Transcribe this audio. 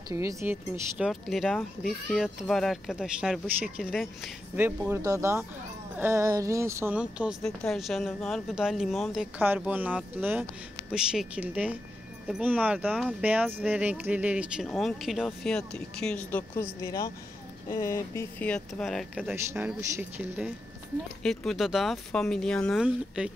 174 lira bir fiyatı var arkadaşlar bu şekilde. Ve burada da Rinso'nun toz deterjanı var. Bu da limon ve karbonatlı bu şekilde. Bunlar da beyaz ve renkliler için 10 kilo, fiyatı 209 lira bir fiyatı var arkadaşlar bu şekilde. Evet, burada da Familya'nın